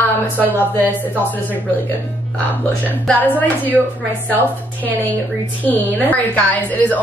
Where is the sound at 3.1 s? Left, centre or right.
Left.